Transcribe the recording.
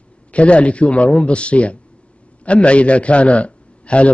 كذلك يؤمرون بالصيام. أما إذا كان هذا.